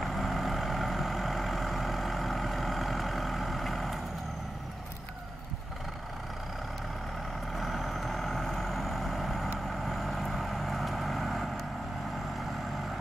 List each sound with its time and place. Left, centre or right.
0.0 s vehicle: centre
7.5 s vehicle: centre